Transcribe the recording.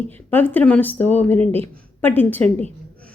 పవిత్ర మనసుతో వినండి, పఠించండి.